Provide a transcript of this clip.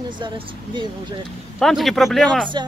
Зараз він уже Там тільки проблема.